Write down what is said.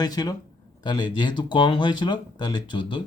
হয়েছিল, তাহলে যেহেতু কম হয়েছিল তাহলে 14।